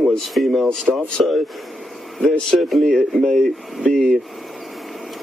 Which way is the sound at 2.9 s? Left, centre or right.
Centre.